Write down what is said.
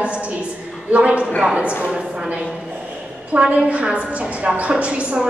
Universities like the Bartlett School of Planning. Planning has protected our countryside.